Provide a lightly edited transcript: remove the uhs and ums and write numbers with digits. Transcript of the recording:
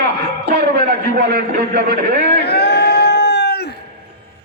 করবে না। কি বলেন, ঠিক যাবে ঠিক?